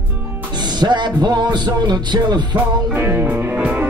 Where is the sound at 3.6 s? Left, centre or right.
Centre.